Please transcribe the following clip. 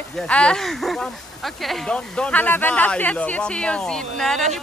Yes. Okay. Don't Hanna, wenn das jetzt hier Theo sieht, ne, dann.